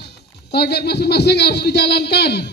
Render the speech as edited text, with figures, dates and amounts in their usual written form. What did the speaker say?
Target masing-masing harus dijalankan.